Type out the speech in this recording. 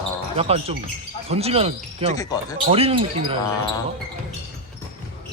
약간 좀 던지면 그냥 찍힐 것 같아? 버리는 느낌이라 해야 되나? 뭔가?